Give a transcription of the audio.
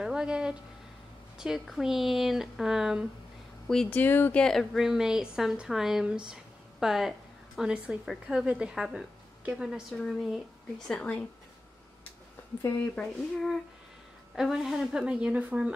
Luggage, two queen. We do get a roommate sometimes, but honestly for COVID, they haven't given us a roommate recently. Very bright mirror. I went ahead and put my uniform